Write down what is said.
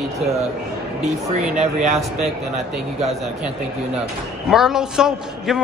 To be free in every aspect, and I thank you guys. I can't thank you enough. Marlo Soape, give him.